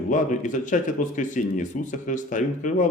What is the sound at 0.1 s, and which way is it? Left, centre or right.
Speech, left.